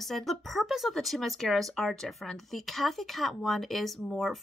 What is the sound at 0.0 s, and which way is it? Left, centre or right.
Speech, centre.